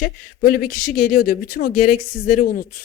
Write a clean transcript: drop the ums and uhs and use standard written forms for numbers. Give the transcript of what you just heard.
Böyle bir kişi geliyor diyor. Bütün o gereksizleri unut.